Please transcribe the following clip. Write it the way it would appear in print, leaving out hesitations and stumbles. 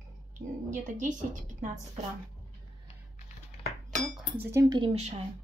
Где-то 10-15 грамм. Так, затем перемешаем.